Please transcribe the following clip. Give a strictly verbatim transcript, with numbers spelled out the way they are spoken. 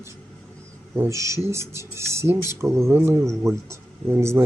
шість, сім з половиною вольт. Я не знаю.